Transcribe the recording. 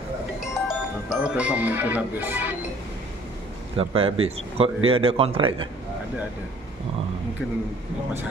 Tak tahu, tengok mungkin habis. Sampai habis. Dia ada kontrak ke? Ada. Mungkin lepas.